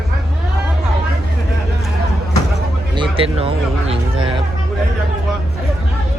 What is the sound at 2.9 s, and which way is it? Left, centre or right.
Speech, centre.